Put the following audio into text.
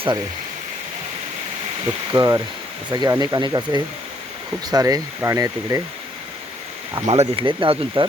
सारे डुक्कर, सगळे अनेक अनेक असे खूप सारे प्राणी आहेत तिकडे. आम्हाला दिसलेत ना अजून तर.